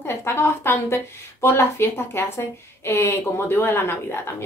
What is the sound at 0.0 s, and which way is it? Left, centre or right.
A woman's voice, left.